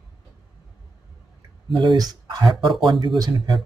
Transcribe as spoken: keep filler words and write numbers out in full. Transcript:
मतलब इस hyper conjugation factor.